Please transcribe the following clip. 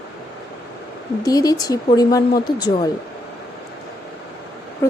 দিয়ে দিচ্ছি পরিমাণ মতো জল।